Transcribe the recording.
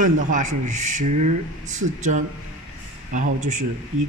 的话是14帧，然后就是一。